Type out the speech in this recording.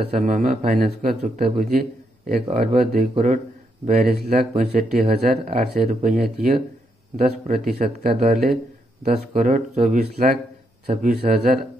सम्ममा फाइनेन्सको चुक्ता पुँजी 1,02,42,65,800 रुपैयाँ थियो। 10 प्रतिशतका दरले 10,24,26,000।